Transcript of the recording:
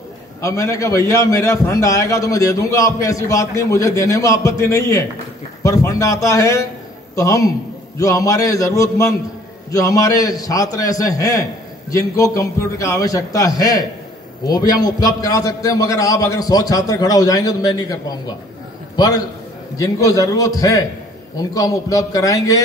अब मैंने कहा भैया मेरा फंड आएगा तो मैं दे दूंगा आपको, ऐसी बात नहीं, मुझे देने में आपत्ति नहीं है, पर फंड आता है तो हम जो हमारे ज़रूरतमंद, जो हमारे छात्र ऐसे हैं जिनको कंप्यूटर की आवश्यकता है, वो भी हम उपलब्ध करा सकते हैं। मगर आप अगर 100 छात्र खड़ा हो जाएंगे तो मैं नहीं कर पाऊंगा, पर जिनको ज़रूरत है उनको हम उपलब्ध कराएंगे।